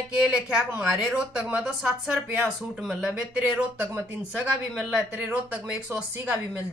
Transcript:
के लिख्या कि म्हारे रोहतक में तो 700 रुपया सूट मिले, बे तेरे रोहतक में 300 का भी मिल रहा है, तेरे रोहतक में 180 का भी मिल।